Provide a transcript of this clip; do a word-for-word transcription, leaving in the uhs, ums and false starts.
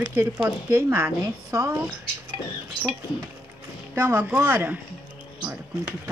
Porque ele pode queimar, né? Só um pouquinho. Então, agora, olha como que tá.